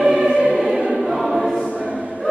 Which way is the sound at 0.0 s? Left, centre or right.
Centre.